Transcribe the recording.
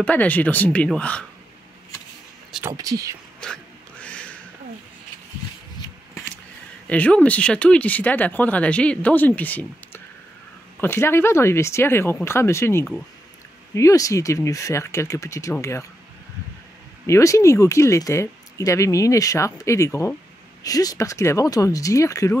Peux pas nager dans une baignoire. C'est trop petit. Un jour, M. Chatouille décida d'apprendre à nager dans une piscine. Quand il arriva dans les vestiaires, il rencontra M. Nigaud. Lui aussi était venu faire quelques petites longueurs. Mais aussi nigaud qu'il l'était, il avait mis une écharpe et des gants, juste parce qu'il avait entendu dire que l'eau